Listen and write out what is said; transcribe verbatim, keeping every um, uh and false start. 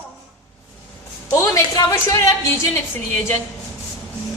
Oğlum etrafa şöyle yap, yiyeceksin hepsini yiyeceksin.